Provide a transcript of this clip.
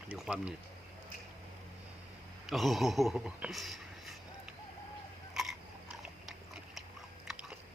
ดูความหนืด โอ้โห